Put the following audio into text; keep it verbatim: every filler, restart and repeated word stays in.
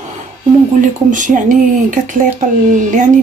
وما نقول لكمش يعني كتليق يعني.